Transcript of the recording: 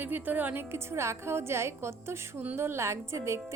এর ভিতরে অনেক কিছু রাখাও যায়। কত সুন্দর লাগছে দেখতে।